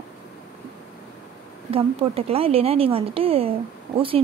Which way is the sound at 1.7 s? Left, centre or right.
Right.